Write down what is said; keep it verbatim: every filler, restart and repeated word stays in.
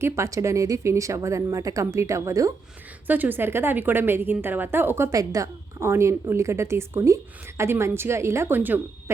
పచ్చడి అనేది finish అవ్వదన్నమాట, complete అవ్వదు. సో చూసారు కదా, అవి కూడా మెదిగిన తర్వాత ఒక పెద్ద ఆనియన్ ఉల్లిగడ్డ తీసుకొని అది మంచిగా ఇలా కొంచెం.